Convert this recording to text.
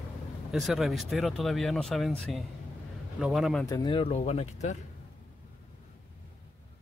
Ese revistero todavía no saben si lo van a mantener o lo van a quitar.